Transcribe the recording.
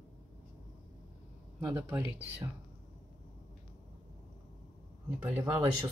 Надо полить все. Не поливала еще.